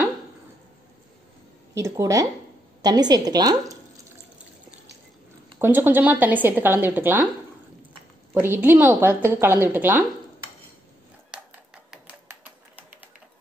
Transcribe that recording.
இது கூட தண்ணி சேர்த்துக்கலாம். கொஞ்சம் கொஞ்சமாக தண்ணி சேர்த்து கலந்து விட்டுக்கலாம். ஒரு இட்லி மாவு பதத்துக்கு கலந்து விட்டுக்கலாம்.